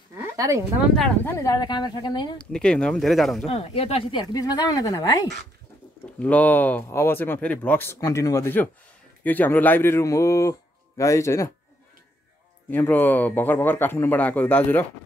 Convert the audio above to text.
साह्रै हिउँदमा पनि जाडो हुन्छ नि, जाडो कामेर सकिँदैन। निकै हिउँदमा पनि धेरै जाडो हुन्छ। यो दसैँ तिहारको बिचमा जाउँ न त न भाइ। ल अब चाहिँ म फेरि भ्लग्स कन्टिन्यू गर्दैछु। यो चाहिँ हाम्रो लाइब्रेरी रुम हो गाइज होइन। यहाँ हाम्रो भर्खर भर्खर काठमाडौँबाट आएको दाजु र।